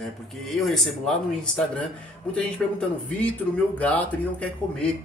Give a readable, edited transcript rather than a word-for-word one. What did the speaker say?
Porque eu recebo lá no Instagram muita gente perguntando: Vitor, o meu gato, ele não quer comer,